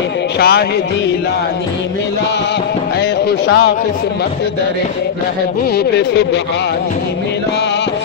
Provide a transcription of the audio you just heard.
शाह जीलानी मिला, ऐ खुशा किस्मत दरे महबूब सुब्हानी मिला।